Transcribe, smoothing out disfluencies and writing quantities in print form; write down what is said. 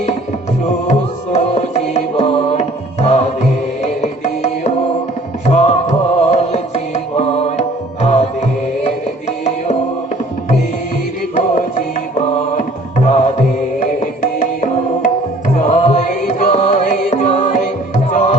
সুস্থ জীবন তাদের দিও, সফল জীবন তাদের দিও, দীর্ঘ জীবন তাদের দিও। জয় জয় জয়।